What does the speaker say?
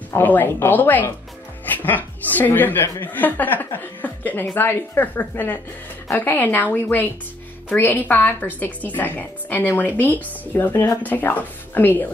All the way, all the way. Oh. Screamed at me. Getting anxiety there for a minute. Okay, and now we wait 385 for 60 seconds. And then when it beeps, you open it up and take it off immediately.